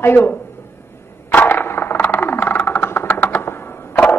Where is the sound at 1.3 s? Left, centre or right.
Left.